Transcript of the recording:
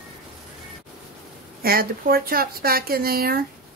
Add the pork chops back in there.